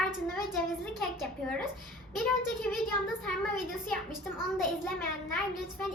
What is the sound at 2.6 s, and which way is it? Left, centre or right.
A woman's voice, centre.